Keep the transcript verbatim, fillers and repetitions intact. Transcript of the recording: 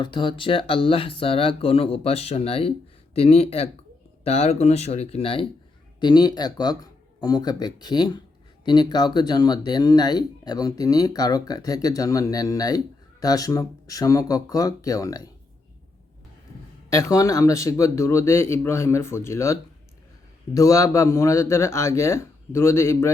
অর্থ হচ্ছে আল্লাহ ছাড়া কোনো উপাস্য নাই, তিনি এক, তার কোনো শরিক নাই, তিনি একক অমুখাপেক্ষী, তিনি কাউকে জন্ম দেন নাই এবং তিনি কারো থেকে জন্ম নেন নাই, তার সমকক্ষ কেউ নাই। এখন আমরা শিখব দুরুদে ইব্রাহিমের ফজিলত। দোয়া বা মোনাজাতের আগে দুরুদে ইব্রাহিম।